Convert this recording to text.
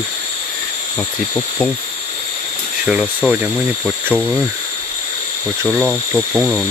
Mà chỉ bốc bông sửa là sôi cho mới như bộ trâu lo bộ bông rồi.